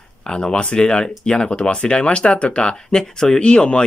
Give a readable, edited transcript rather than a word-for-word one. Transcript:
嫌なこと忘れられましたとか、ね、そういういい思い。